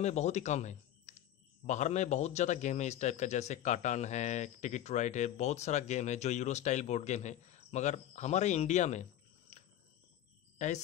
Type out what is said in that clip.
में बहुत ही कम है। बाहर में बहुत ज़्यादा गेम है इस टाइप का, जैसे काटान है, ticket to ride है, बहुत सारा गेम है जो euro style board game है। मगर हमारे इंडिया में ऐसा।